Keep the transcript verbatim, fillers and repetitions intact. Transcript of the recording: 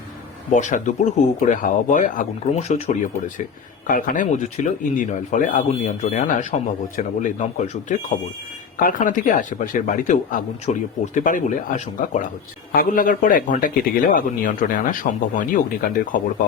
বর্ষার দুপুর, হু হু করে হাওয়া বয়, আগুন ক্রমশ ছড়িয়ে পড়েছে। কারখানায় মজুদ ছিল ইঞ্জিন অয়েল, ফলে আগুন নিয়ন্ত্রণে আনা সম্ভব হচ্ছে না বলে দমকল সূত্রে খবর। কারখানা থেকে আশেপাশের বাড়িতেও আগুন ছড়িয়ে পড়তে পারে বলে আশঙ্কা করা হচ্ছে। আগুন লাগার পর এক ঘন্টা কেটে গেলেও আগুন নিয়ন্ত্রণে আনা সম্ভব হয়নি। অগ্নিকাণ্ডের খবর পাওয়া।